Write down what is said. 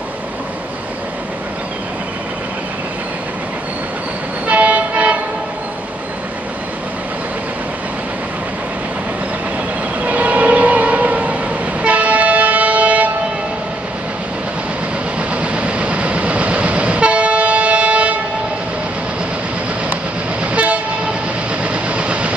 (no speech)